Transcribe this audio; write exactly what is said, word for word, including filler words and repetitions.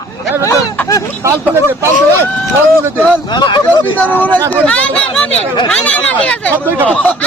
তাল তুলে দে, তাল তুলে, তাল তুলে দে। না, না, না, না, ঠিক আছে। সবই খারাপ।